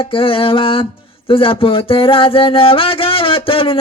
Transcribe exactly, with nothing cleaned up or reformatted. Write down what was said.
कवा तुझा पोत राज नवा गाव तोडून.